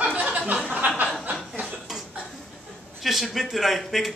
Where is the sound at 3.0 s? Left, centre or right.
Centre.